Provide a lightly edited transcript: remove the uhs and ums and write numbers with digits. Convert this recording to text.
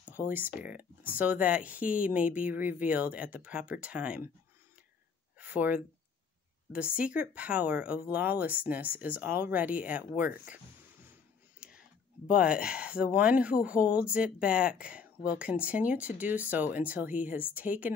The Holy Spirit, so that he may be revealed at the proper time. For the secret power of lawlessness is already at work. But the one who holds it back will continue to do so until he has taken